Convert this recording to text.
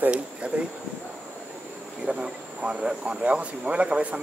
Ahí, quédate ahí. Mírame con reojo, si mueve la cabeza.